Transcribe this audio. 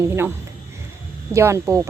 พี่น้อง ย้อนปลูก